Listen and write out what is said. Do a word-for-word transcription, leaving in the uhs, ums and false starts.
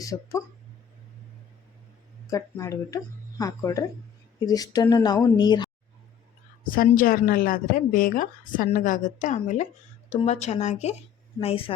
ಸೊಪ್ಪು ಕಟ್ ಮಾಡಿಬಿಟ್ಟು ಹಾಕ್ಕೊಳ್ರಿ. ಇದಿಷ್ಟನ್ನು ನಾವು ನೀರು ಸಣ್ಣ ಜಾರ್ನಲ್ಲಾದರೆ ಬೇಗ ಸಣ್ಣಗಾಗುತ್ತೆ, ಆಮೇಲೆ ತುಂಬ ಚೆನ್ನಾಗಿ ನೈಸ್.